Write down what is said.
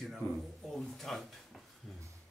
Own type.